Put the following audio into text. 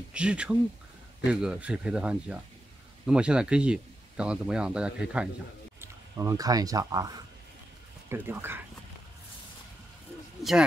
支撑这个水培的番茄。那么现在根系长得怎么样？大家可以看一下。我们看一下啊，这个地方看，现在。